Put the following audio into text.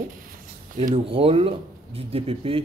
Et le rôle du DPP.